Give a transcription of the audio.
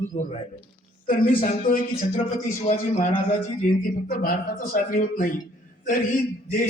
दूर राहिलो. तर मी सांगतोय की छत्रपती शिवाजी महाराजाची जयंती फक्त भारतातच साजरी होत नाही, तर ही देश.